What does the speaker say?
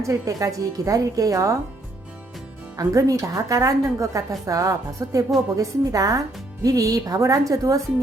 앉을 때까지 기다릴게요. 앙금이 다 깔아앉는 것 같아서 밥솥에 부어 보겠습니다. 미리 밥을 앉혀 두었습니다.